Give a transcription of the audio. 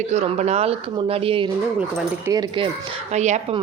ரொம்ப நாளுக்கு முன்னாடியே இருந்து உங்களுக்கு வந்துக்கிட்டே இருக்குது. ஏப்பம்.